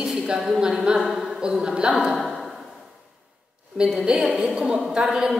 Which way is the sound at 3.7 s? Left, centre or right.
Centre.